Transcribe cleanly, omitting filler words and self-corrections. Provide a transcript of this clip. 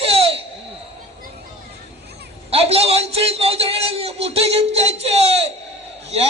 आपल्या वंचित बहुजनाला मोठी गिफ्ट द्यायची आहे. या.